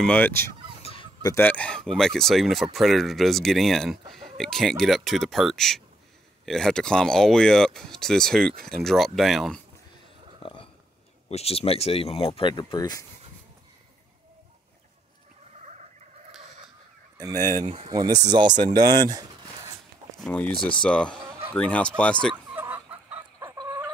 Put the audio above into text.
Much, but that will make it so even if a predator does get in, it can't get up to the perch. It'd have to climb all the way up to this hoop and drop down, which just makes it even more predator proof. And then when this is all said and done, I'm going to use this greenhouse plastic.